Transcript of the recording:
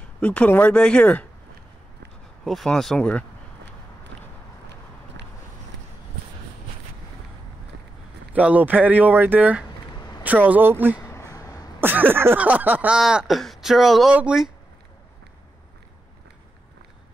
We can put them right back here. We'll find somewhere. Got a little patio right there. Charles Oakley. Charles Oakley.